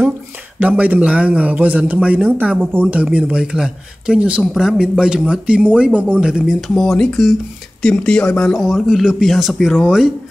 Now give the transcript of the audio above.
ដើម្បីតម្លើង version ថ្មីហ្នឹងតើបងប្អូនត្រូវមានអ្វីខ្លះ?អញ្ចឹងខ្ញុំសូមប្រាប់មាន3ចំណុច។ទី1បងប្អូនត្រូវតែមានថ្មនេះគឺទាមទារឲ្យបានល្អគឺលើសពី50%